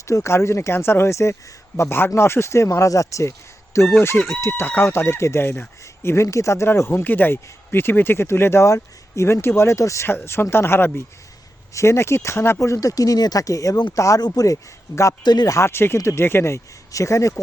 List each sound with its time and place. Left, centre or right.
0.1 s speech: left
4.6 s speech: left
10.1 s speech: left
11.7 s speech: left
14.2 s speech: left
14.4 s speech: left
15.2 s speech: left
15.4 s speech: left